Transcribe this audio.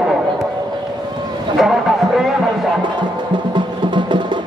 जबरदस्त प्रेम।